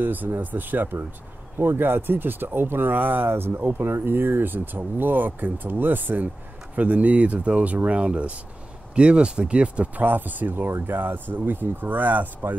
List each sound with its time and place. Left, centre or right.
0.0 s speech: right
10.0 s speech: right